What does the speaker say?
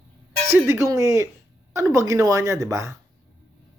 Si Digong eh, ano ba ginawa niya, di ba?